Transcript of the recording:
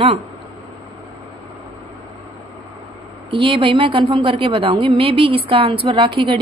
ना। ये भाई मैं कंफर्म करके बताऊंगी, मे बी इसका आंसर राखीगढ़ी।